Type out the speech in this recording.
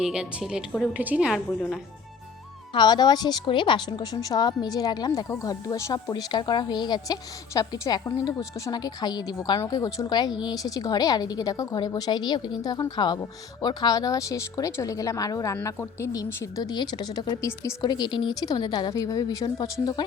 গেছে, লেট করে উঠেছি না আর বইলো না। খাওয়া দাওয়া শেষ করে বাসন কোসন সব মেজে রাখলাম। দেখো ঘর দুয়ার সব পরিষ্কার করা হয়ে গেছে সব কিছু। এখন কিন্তু পুচকোসোনাকে খাইয়ে দিব, কারণ ওকে গোসল করায় নিয়ে এসেছি ঘরে। আর এদিকে দেখো ঘরে বসাই দিয়ে ওকে কিন্তু এখন খাওয়াবো। ওর খাওয়া দাওয়া শেষ করে চলে গেলাম আরও রান্না করতে। ডিম সিদ্ধ দিয়ে ছোটো ছোটো করে পিস পিস করে কেটে নিয়েছি। তোমাদের দাদাভাই এইভাবে ভীষণ পছন্দ করে।